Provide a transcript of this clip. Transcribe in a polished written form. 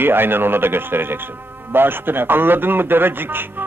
Aynen ona da göstereceksin. Baş üstüne. Anladın mı devecik?